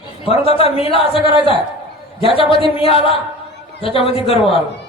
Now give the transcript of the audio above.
परंतु आता मीला असं करायचं आहे, ज्याच्यामध्ये मी आला त्याच्यामध्ये गर्व आला.